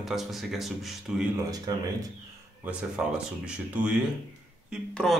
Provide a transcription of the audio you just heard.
Se você quer substituir, logicamente, você fala substituir e pronto.